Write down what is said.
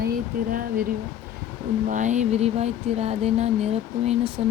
வாயை விரிவாய்த் திற, அதை நான் நிரப்புவேன்னு சொன்ன.